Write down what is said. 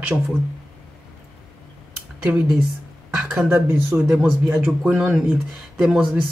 For 3 days. How can that be so? There must be hydroquinone in it. There must be.